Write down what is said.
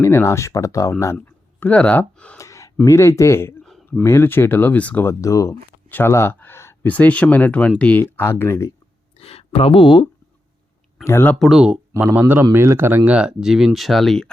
నేను ఆశపడతా ఉన్నాను. ప్రియులారా, మీరైతే మేలు చేయటంలో విసుగవద్దు. చాలా విశేషమైనటువంటి ఆజ్ఞ ఇది. ప్రభు ఎల్లప్పుడూ మనమందరం మేలుకరంగా జీవించాలి.